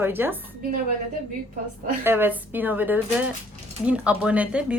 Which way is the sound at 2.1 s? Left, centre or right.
Centre.